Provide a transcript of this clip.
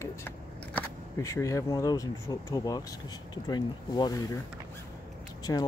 Be sure you have one of those in your toolbox to drain the water heater. Some channel.